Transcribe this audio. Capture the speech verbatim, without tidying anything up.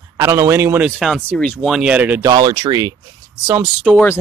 I don't know anyone who's found Series one yet at a Dollar Tree. Some stores